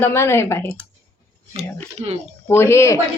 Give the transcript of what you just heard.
दमान आहे बाई. पोहे.